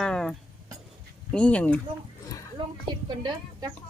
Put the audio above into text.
นี่หยังนี่ ลงคลิปก่อนเด้อ จัก